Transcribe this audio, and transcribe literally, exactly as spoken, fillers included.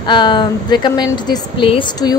Recommend this place to you.